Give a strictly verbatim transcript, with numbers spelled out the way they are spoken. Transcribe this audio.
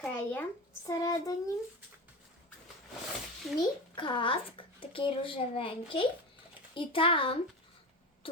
Є всередині. Мій каск такий рожевенький. І там.